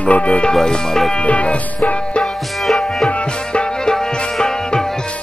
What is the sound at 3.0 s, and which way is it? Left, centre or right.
Music, left.